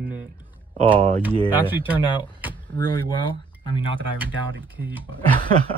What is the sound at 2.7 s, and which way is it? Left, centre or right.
Speech, centre.